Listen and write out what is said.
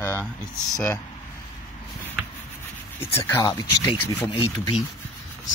It's a car which takes me from A to B.